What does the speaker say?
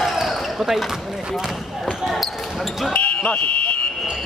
交代お願いします。マーシ。